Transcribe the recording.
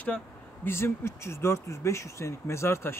Bizim 300, 400, 500 senelik mezar taşları.